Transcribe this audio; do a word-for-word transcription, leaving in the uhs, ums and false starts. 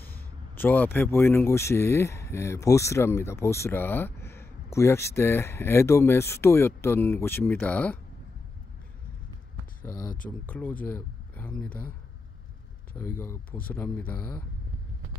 저 앞에 보이는 곳이 보스라입니다. 보스라. 구약시대 에돔의 수도였던 곳입니다. 자, 좀 close 합니다. 자, 여기가 보스라입니다.